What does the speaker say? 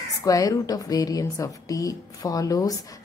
Square root of variance of t follows.